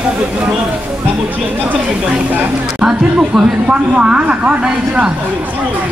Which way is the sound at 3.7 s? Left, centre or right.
Right.